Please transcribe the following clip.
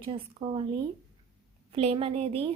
చేసుకోవాలి. ఫ్లేమ్ అనేది